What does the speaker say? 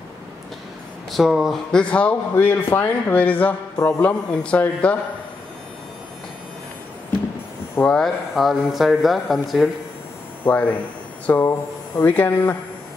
So this how we will find where is a problem inside the wire or inside the concealed wiring. So we can